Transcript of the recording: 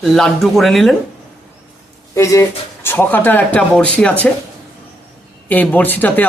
লাড্ডু করে নিলেন। এই যে ছকাটার একটা বড়শি আছে, এই বড়শিটাতে।